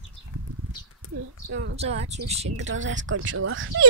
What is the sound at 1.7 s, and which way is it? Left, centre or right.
Speech, centre.